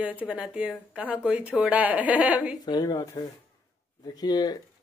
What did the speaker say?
ऐसे बनाती है, कहाँ कोई छोड़ा है अभी। सही बात है। देखिए।